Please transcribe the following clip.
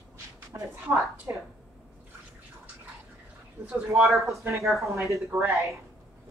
And it's hot too. This was water plus vinegar from when I did the gray.